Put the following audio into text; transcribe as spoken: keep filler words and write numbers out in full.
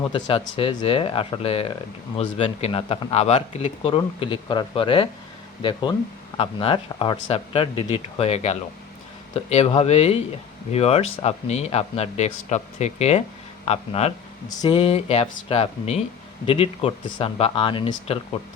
হতে চাচ্ছে যে আসলে মুছবেন কিনা, তখন আবার ক্লিক করুন। ক্লিক করার পরে দেখুন আপনার হোয়াটসঅ্যাপটা ডিলিট হয়ে গেল। তো এভাবেই ভিউয়ার্স, আপনি আপনার ডেস্কটপ থেকে আপনার যে অ্যাপসটা আপনি ডিলিট করতে চান বা আনইনস্টল করতে।